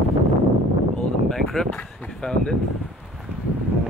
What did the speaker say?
Old and bankrupt, he found it.